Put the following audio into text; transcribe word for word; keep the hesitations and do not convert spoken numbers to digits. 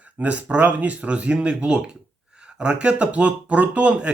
Несправність розгінних блоків. Ракета «Протон»